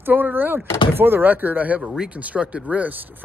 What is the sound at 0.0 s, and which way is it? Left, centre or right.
Speech, right.